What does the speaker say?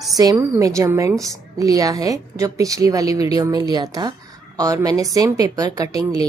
Same measurements लिया है जो पिछली वाली वीडियो में लिया था और मैंने same paper cutting ली।